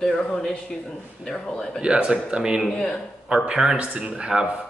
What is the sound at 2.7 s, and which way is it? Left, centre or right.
Speech, centre.